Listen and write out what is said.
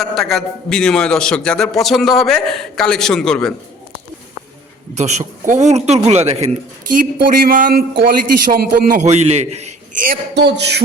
টাকার বিনিময়ে। দর্শক, যাদের পছন্দ হবে কালেকশন করবেন। দর্শক, কবুতরগুলা দেখেন কি পরিমাণ কোয়ালিটি সম্পন্ন হইলে এত।